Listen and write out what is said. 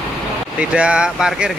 Tidak parkir.